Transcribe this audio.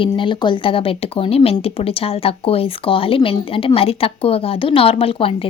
గిన్నెలు కొలతగా పెట్టుకొని మెంతి పొడి చాలా తక్కువ వేసుకోవాలి. మెంతి అంటే మరీ తక్కువ కాదు, నార్మల్ క్వాంటిటీ.